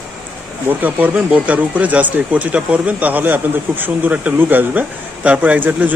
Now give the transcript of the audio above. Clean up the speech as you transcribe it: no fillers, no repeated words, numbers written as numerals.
বোরকা পরবেন, বোরকার উপরে জাস্ট এই কোটিটা পরবেন, তাহলে আপনাদের খুব সুন্দর একটা লুক আসবে। তারপর এক্স্যাক্টলি।